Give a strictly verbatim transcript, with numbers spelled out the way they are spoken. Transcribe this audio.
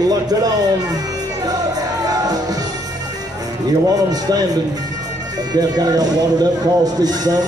Lucked it on. You want them standing. That calf kind of got watered up, costed some.